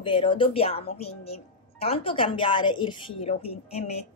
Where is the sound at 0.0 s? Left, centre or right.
Centre.